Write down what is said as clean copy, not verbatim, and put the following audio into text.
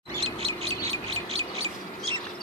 (no speech)